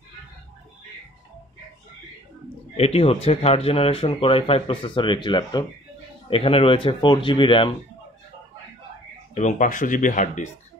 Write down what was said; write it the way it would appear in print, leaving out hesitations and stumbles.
এটি হচ্ছে third generation core i5 প্রসেসরের একটি ল্যাপটপ। এখানে রয়েছে 4 GB RAM এবং 500 GB hard disk.